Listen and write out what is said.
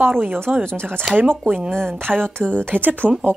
바로 이어서 요즘 제가 잘 먹고 있는 다이어트 대체품.